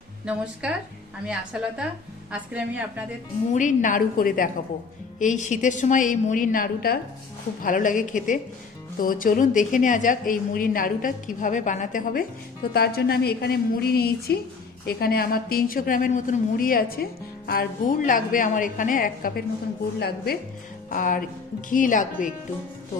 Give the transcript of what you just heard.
নমস্কার, আমি আশালতা। আজকে আমি আপনাদের মুড়ির নাড়ু করে দেখাবো। এই শীতের সময় এই মুড়ির নাড়ুটা খুব ভালো লাগে খেতে। তো চলুন দেখে নেওয়া যাক এই মুড়ির নাড়ুটা কিভাবে বানাতে হবে। তো তার জন্য আমি এখানে মুড়ি নিয়েছি। এখানে আমার 300 গ্রামের মতন মুড়ি আছে, আর গুড় লাগবে আমার এখানে 1 কাপের মতন গুড় লাগবে, আর ঘি লাগবে একটু। তো